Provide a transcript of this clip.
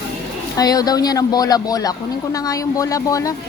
Ayaw daw niya ng bola-bola. Kunin ko na nga yung bola-bola.